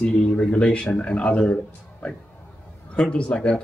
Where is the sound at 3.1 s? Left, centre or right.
Centre.